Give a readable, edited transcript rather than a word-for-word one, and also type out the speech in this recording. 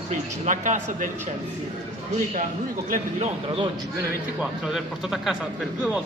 Bridge, la casa del Chelsea, l'unico club di Londra ad oggi, 2024, ad aver portato a casa per due volte.